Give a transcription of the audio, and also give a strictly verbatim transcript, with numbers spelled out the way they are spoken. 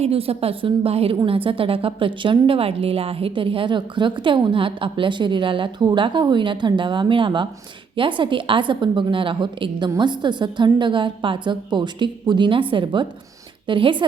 काही दिवसापासून बाहेर उन्हाचा तडाखा प्रचंड वाढलेला आहे, तर ह्या रखरखत्या उन्हात आपल्या शरीराला थोडा का होईना थंडावा मिळावा यासाठी आज आपण बघणार आहोत एकदम मस्त असं थंडगार पाचक पौष्टिक पुदिना सरबत. तर हे.